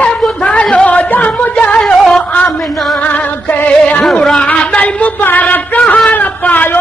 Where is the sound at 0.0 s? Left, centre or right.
Left.